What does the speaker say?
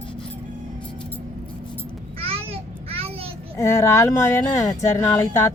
இறாலுமா வேணும். சரி, நாளைக்கு.